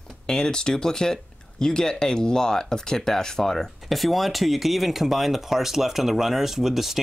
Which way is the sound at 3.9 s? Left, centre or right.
Centre.